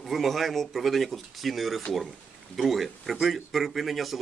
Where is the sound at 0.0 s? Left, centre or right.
Centre.